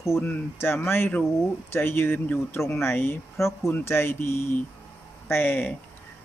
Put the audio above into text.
คุณจะไม่รู้จะยืนอยู่ตรงไหนเพราะคุณใจดี แต่